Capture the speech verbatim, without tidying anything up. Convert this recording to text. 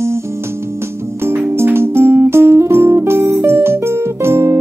(no speech)